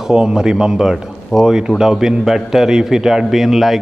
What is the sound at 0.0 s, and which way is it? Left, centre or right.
Speech, centre.